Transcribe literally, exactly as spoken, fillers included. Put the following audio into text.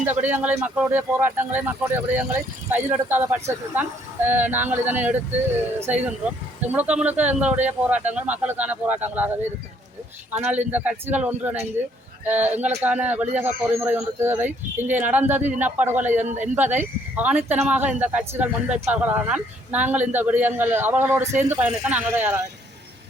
இந்த விடயங்களை, மக்களுடைய போராட்டங்களை, மக்களுடைய விடயங்களை கையில் எடுக்காத பட்சத்தில் தான் அஹ், நாங்கள் இதனை எடுத்து செய்கின்றோம். முழுக்க முழுக்க எங்களுடைய போராட்டங்கள் மக்களுக்கான போராட்டங்களாகவே இருக்கின்றது. ஆனால் இந்த கட்சிகள் ஒன்றிணைந்து அஹ், எங்களுக்கான வெளியக பொறிமுறை ஒன்று தேவை. இங்கே நடந்தது இனப்படுகொலை என்- என்பதை ஆணித்தனமாக இந்த கட்சிகள் முன்வைப்பார்களானால் நாங்கள் இந்த விடயங்கள் அவர்களோடு சேர்ந்து பயணிக்க நாங்கள் தயாராக இருக்கிறோம்.